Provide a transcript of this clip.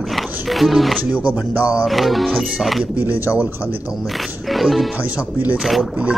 पीली मछलियों का भंडार। और भाई साहब ये पीले चावल खा लेता हूँ मैं। और ये भाई साहब पीले चावल, पीले।